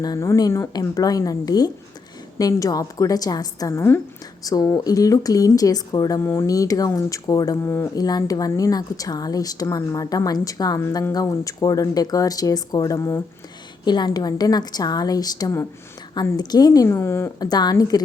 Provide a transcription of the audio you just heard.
నేను ఎంప్లాయీనండి. నేను జాబ్ కూడా చేస్తాను. సో ఇల్లు క్లీన్ చేసుకోవడము, నీట్గా ఉంచుకోవడము ఇలాంటివన్నీ నాకు చాలా ఇష్టం అన్నమాట. మంచిగా అందంగా ఉంచుకోవడం, డెకర్ చేసుకోవడము ఇలాంటివంటే నాకు చాలా ఇష్టము. అందుకే నేను దానికి.